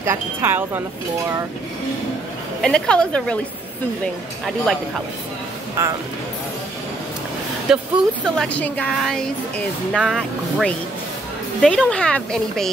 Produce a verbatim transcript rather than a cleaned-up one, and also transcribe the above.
Got the tiles on the floor. And the colors are really soothing. I do like the colors. Um, the food selection, guys, is not great. They don't have any